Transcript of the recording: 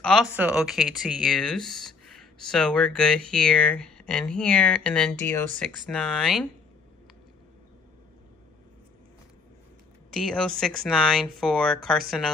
Also okay to use. So we're good here and here, and then D069. D069 for carcinoma.